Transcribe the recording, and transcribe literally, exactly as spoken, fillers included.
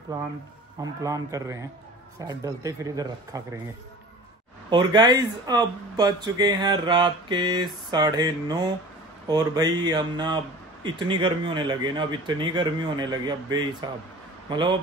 Plan हम plan कर रहे हैं, शायद डलते फिर इधर रखा करेंगे। और गाइज अब बज चुके हैं रात के साढ़े नौ और भाई हम ना अब इतनी गर्मी होने लगी ना, अब इतनी गर्मी होने लगी अब बेहिसाब, मतलब।